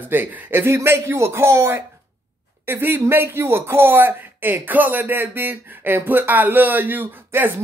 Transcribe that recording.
Day. If he make you a card, if he make you a card and color that bitch and put I love you, that's